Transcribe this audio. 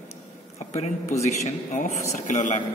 Apparent position of circular lamina.